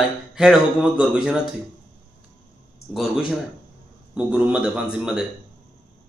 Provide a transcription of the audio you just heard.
Héçe hókumot gor goiccé na tui? Gor goiccé na? Mugurur mazé, Fansir mazé.